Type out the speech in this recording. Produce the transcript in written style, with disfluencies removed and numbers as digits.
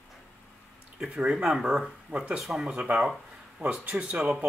If you remember, what this one was about was two-syllable